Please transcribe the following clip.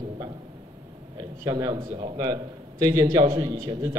模板，哎，像那样子哈。那这间教室以前是长。